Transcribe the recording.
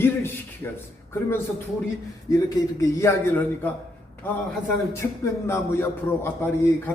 일을 시키겠어요. 그러면서 둘이 이렇게 이야기를 하니까 한 사람이 측백나무 옆으로 왔다리.